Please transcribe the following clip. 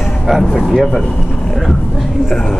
That's a given.